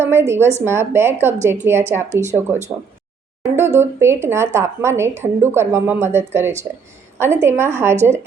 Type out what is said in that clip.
તમે દિવસમાં 2 કપ જેટલી આ ચા પી શકો છો. ઠંડુ દૂધ પેટના તાપમાનને ઠંડુ કરવામાં મદદ કરે છે અને તેમાં હાજર.